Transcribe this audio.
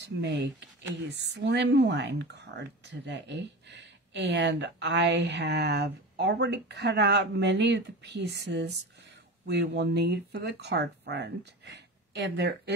To make a slimline card today, and I have already cut out many of the pieces we will need for the card front, and there